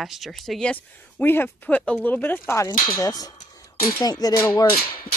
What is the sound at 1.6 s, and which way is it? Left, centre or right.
Speech, left.